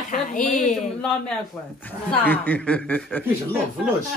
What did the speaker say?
哎，这么浪漫过，是啊。这是老夫老妻。